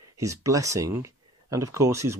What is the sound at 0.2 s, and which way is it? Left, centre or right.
Speech, centre.